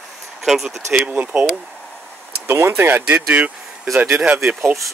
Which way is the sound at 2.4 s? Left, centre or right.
Right.